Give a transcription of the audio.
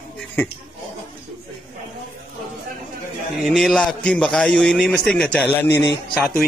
Ini lagi Mbak Ayu ini mesti nggak jalan ini. Satu.